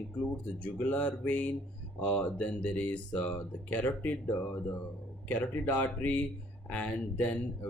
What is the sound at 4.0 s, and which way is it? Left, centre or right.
Speech, left.